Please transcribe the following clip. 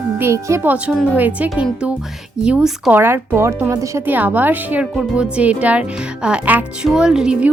দেখে পছন্দ হয়েছে, কিন্তু ইউজ করার পর তোমাদের সাথে আবার শেয়ার করব যে এটার অ্যাকচুয়াল রিভিউ।